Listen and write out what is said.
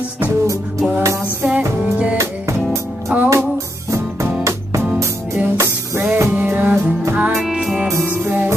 To what I say, yeah. Oh, it's greater than I can express.